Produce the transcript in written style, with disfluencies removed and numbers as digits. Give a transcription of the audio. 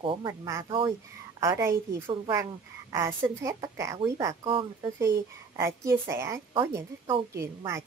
Của mình mà thôi. Ở đây thì Phương Văn xin phép tất cả quý bà con đôi khi chia sẻ có những cái câu chuyện mà.